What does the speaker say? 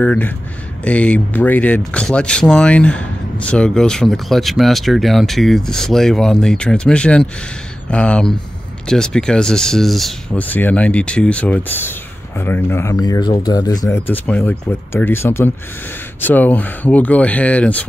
A braided clutch line, so it goes from the Clutchmaster down to the slave on the transmission, just because this is, let's see, a 92, so it's, I don't even know how many years old that is at this point, like what, 30 something. So we'll go ahead and swap.